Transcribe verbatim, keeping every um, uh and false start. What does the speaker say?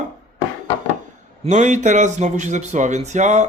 No i teraz znowu się zepsuła, więc ja